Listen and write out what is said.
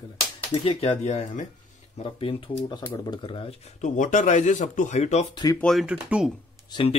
देखिए क्या दिया है हमें, हमारा पेन थोड़ा सा गड़बड़ कर रहा है आज। तो water rises up to height of 3.2 centimetre.